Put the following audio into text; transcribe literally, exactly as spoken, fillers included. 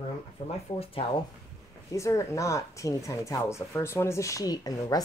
Room for my fourth towel. These are not teeny tiny towels. The first one is a sheet, and the rest